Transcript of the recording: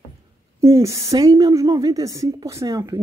Em 100 menos 95%.